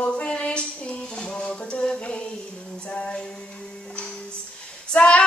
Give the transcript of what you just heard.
Village taobh amuigh de do bhéilín deas.